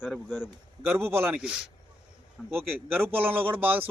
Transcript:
గరుబు పొలానికి. ఓకే, గరుబు పొలంలో కూడా బాగా.